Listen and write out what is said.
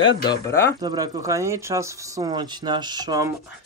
Dobra. Dobra, kochani, czas wsunąć naszą